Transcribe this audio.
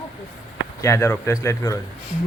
ક્યાં તારો flash light કરો છે?